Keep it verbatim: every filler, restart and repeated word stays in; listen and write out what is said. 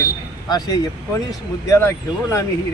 असे एकोणीस मुद्द्याला घेऊन आम्ही ही.